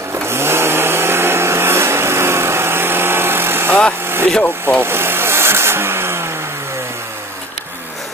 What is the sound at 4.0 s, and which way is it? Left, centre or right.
Vehicle, right.